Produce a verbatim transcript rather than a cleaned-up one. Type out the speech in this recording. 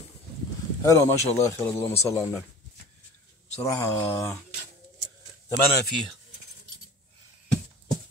حلوة ما شاء الله يا خالد، اللهم صل على النبي. بصراحة تمنها فيها.